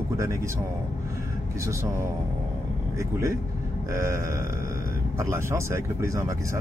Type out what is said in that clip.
Beaucoup d'années qui se sont écoulées. Par la chance, c'est avec le président Macky Sall.